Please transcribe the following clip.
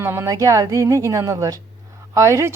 Anlamına geldiğine inanılır. Ayrıca.